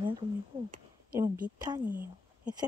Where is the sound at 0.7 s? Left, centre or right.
Right.